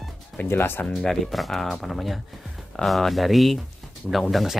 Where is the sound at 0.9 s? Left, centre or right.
Centre.